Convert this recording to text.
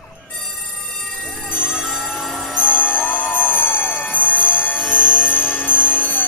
(no speech)